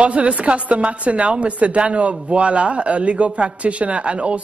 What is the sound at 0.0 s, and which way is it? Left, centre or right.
A woman's voice, right.